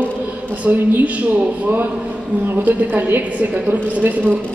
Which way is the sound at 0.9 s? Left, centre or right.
Right.